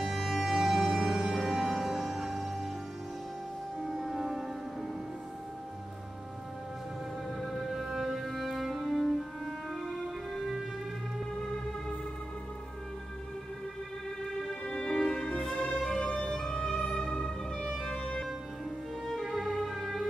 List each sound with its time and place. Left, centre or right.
0.2 s music: centre
3.9 s music: centre
7.4 s music: centre
10.3 s music: centre
14.5 s music: left
19.2 s music: centre